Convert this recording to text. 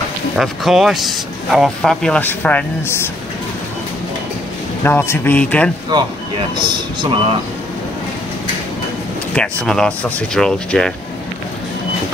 Of course, our fabulous friends, Naughty Vegan. Oh, yes, some of that. Get some of those sausage rolls, Jay.